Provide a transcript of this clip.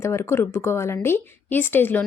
వరకు రుబ్బుకోవాలండి. ఈ స్టేజ్లో.